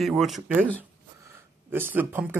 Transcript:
Which it is. This is the pumpkin.